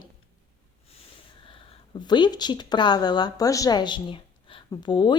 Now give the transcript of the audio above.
Вивчіть правила пожежні. Будь.